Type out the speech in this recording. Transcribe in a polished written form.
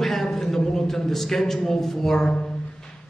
Have in the bulletin the schedule for